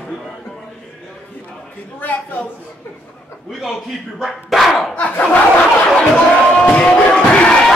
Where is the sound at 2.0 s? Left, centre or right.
Left.